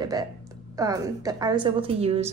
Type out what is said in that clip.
A bit that I was able to use.